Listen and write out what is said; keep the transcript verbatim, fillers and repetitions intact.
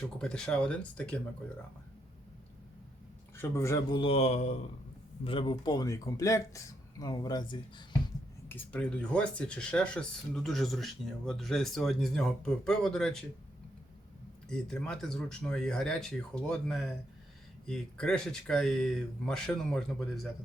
Купити ще один з такими кольорами. Щоб вже було, вже був повний комплект. Ну, в разі якісь прийдуть гості чи ще щось, ну, дуже зручні. От вже сьогодні з нього пив пиво, до речі. І тримати зручно, і гаряче, і холодне, і кришечка, і в машину можна буде взяти.